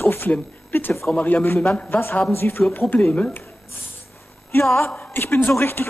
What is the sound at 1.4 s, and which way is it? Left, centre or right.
A man's voice, left.